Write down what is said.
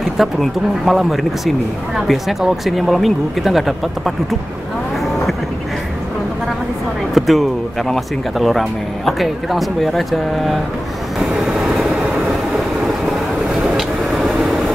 Kita beruntung malam hari ini kesini. Biasanya kalau kesini malam minggu kita nggak dapat tempat duduk. Oh, berarti kita beruntung karena masih sore. Betul, karena masih nggak terlalu rame. Oke, kita langsung bayar aja.